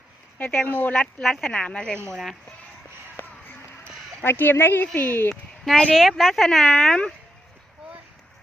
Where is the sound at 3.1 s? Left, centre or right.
Left.